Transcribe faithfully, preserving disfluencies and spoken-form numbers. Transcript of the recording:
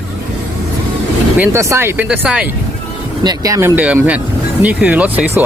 เป็นตะไส้เป็นตะไส้ เนี่ยแก้มเดิมๆเพื่อน นี่คือรถสวยๆ